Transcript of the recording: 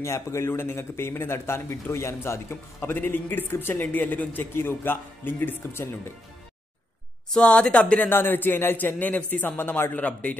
ആപ്പുകളിലൂടെ നിങ്ങൾക്ക് പേയ്മെന്റ് നടത്താനും വിഡ്രോ ചെയ്യാനും സാധിക്കും. അപ്പോൾ ഇതിന്റെ ലിങ്ക് ഡിസ്ക്രിപ്ഷനിലുണ്ട്, എല്ലാവരും ഒന്ന് ചെക്ക് ചെയ്ത് നോക്കുക, ലിങ്ക് ഡിസ്ക്രിപ്ഷനിലുണ്ട്. സോ ആദ്യത്തെ അപ്ഡേറ്റ് എന്താണെന്ന് വെച്ച് കഴിഞ്ഞാൽ ചെന്നൈയിൻ FC സംബന്ധമായിട്ടുള്ള ഒരു അപ്ഡേറ്റ്.